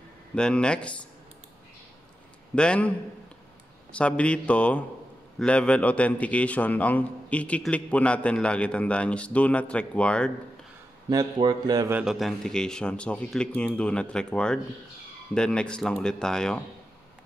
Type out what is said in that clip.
Then next. Then, sabi dito, level authentication. Ang i-click po natin lagi, tandaan is do not required network level authentication. So, kiklik nyo yung do not required. Then, next lang ulit tayo.